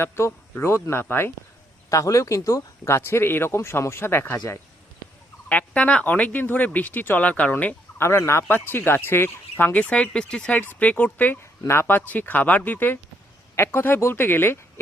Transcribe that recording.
পর্যাপ্ত রোদ না পায়, তাহলেও কিন্তু গাছের এরকম সমস্যা দেখা যায়। একটানা অনেক দিন ধরে বৃষ্টি চলার কারণে আমরা না পাচ্ছি গাছে fungicide, pesticide spray করতে, না পাচ্ছি খাবার দিতে। এক কথায় বলতে গেলে।